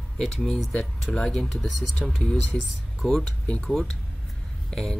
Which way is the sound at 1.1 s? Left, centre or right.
Centre.